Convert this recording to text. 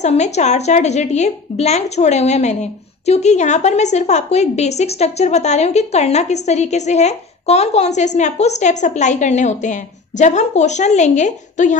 सब में 4-4 डिजिट ये ब्लैंक छोड़े हुए हैं मैंने, क्योंकि यहाँ पर मैं सिर्फ आपको एक बेसिक स्ट्रक्चर बता रही हूँ कि करना किस तरीके से है, कौन कौन से इसमें आपको स्टेप्स अप्लाई करने होते हैं। जब हम क्वेश्चन लेंगे तो यहाँ